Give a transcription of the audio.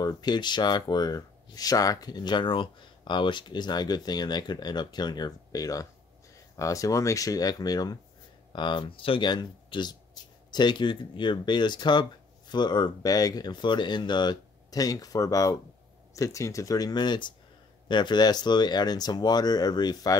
Or pH shock or shock in general, which is not a good thing, and that could end up killing your betta. So you want to make sure you acclimate them. So again, just take your betta's cup or bag and float it in the tank for about 15 to 30 minutes. Then after that, slowly add in some water every 5